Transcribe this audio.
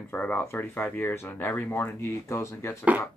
For about 35 years, and every morning he goes and gets a cup.